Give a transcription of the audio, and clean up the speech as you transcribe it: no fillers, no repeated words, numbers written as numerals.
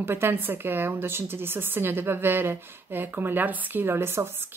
Competenze che un docente di sostegno deve avere, come le hard skill o le soft skill.